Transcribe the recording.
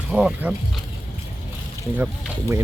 ทอดครับ นี่ครับผมเห็น